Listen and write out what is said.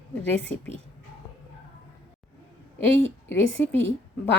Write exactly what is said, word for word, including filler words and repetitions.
Recipe. এই recipe.